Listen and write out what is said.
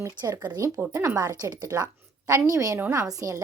மிச்சம் இருக்கிறதையும் போட்டு நம்ம அரைச்சி எடுத்துக்கலாம். தண்ணி வேணும்னு அவசியம் இல்லை.